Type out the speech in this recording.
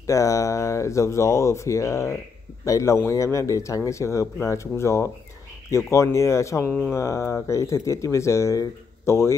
dầu gió ở phía đáy lồng anh em nhé, để tránh cái trường hợp là trúng gió. Nhiều con như là trong cái thời tiết như bây giờ tối.